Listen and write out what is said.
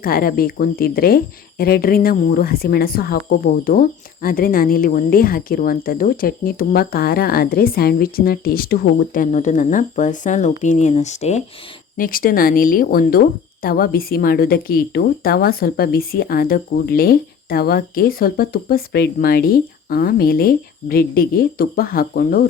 ಖಾರ ಬೇಕು ಅಂತಿದ್ದರೆ 2ರಿಂದ 3 ಹಸಿಮೆಣಸು ಹಾಕ್ಕೋಬೋದು. ಆದರೆ ನಾನಿಲ್ಲಿ ಒಂದೇ ಹಾಕಿರುವಂಥದ್ದು. ಚಟ್ನಿ ತುಂಬ ಖಾರ ಆದರೆ ಸ್ಯಾಂಡ್ವಿಚ್ನ ಟೇಸ್ಟ್ ಹೋಗುತ್ತೆ ಅನ್ನೋದು ನನ್ನ ಪರ್ಸನಲ್ ಒಪಿನಿಯನ್ ಅಷ್ಟೇ. ನೆಕ್ಸ್ಟ್ ನಾನಿಲ್ಲಿ ಒಂದು ತವ ಬಿಸಿ ಮಾಡೋದಕ್ಕೆ ಇಟ್ಟು, ತವ ಸ್ವಲ್ಪ ಬಿಸಿ ಆದ ಕೂಡಲೇ ತವಕ್ಕೆ ಸ್ವಲ್ಪ ತುಪ್ಪ ಸ್ಪ್ರೆಡ್ ಮಾಡಿ, ಆಮೇಲೆ ಬ್ರೆಡ್ಡಿಗೆ ತುಪ್ಪ ಹಾಕ್ಕೊಂಡು.